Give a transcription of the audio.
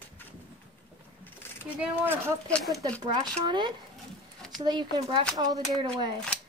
You're going to want a hoof pick with the brush on it so that you can brush all the dirt away.